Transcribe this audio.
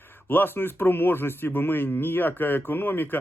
Власної спроможності, бо ми ніяка економіка.